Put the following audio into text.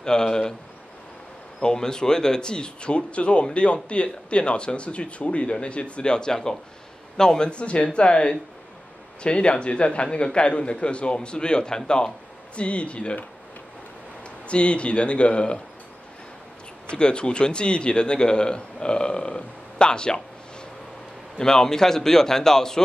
我们所谓的就是说我们利用电脑程式去处理的那些资料架构。那我们之前在前一两节在谈那个概论的课的时候，我们是不是有谈到记忆体的那个这个储存记忆体的那个大小？有没有？我们一开始不是有谈到所